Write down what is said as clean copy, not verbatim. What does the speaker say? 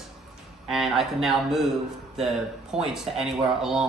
And I can now move the points to anywhere along.